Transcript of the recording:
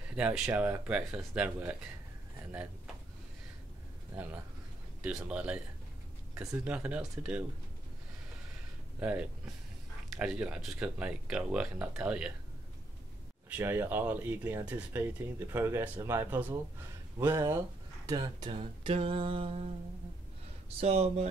Now it's shower, breakfast, then work, and then, I don't know, do some more later. Because there's nothing else to do. Right. I just couldn't like go to work and not tell you. I'm sure you're all eagerly anticipating the progress of my puzzle. Well, dun dun dun. So much.